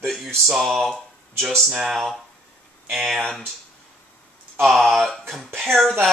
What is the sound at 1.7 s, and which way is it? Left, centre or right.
Speech, centre.